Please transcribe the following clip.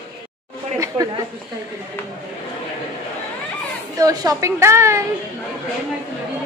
So shopping done.